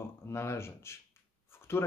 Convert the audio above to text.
należeć. W której